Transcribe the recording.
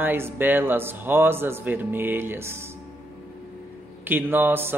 Mais belas rosas vermelhas. Que nossa